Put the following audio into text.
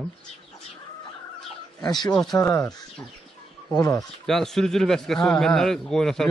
Əşi otarar, olar. Yəni sürücülük vəsiqəsi olmayanları qoyun otarmaq.